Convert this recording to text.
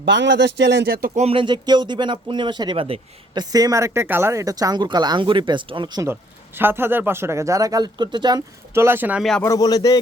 Bangladesh challenge, এত কম রেঞ্জে কেউ দিবে না পূর্ণিমা শাড়ি বাদে। এটা সেম আরেকটা কালার, এটা হচ্ছে আঙ্গুর কালার, আঙ্গুরি পেস্ট, অনেক সুন্দর। 7500 টাকা। যারা কালেক্ট করতে চান চলে আসেন। আমি আবারও বলে দেই।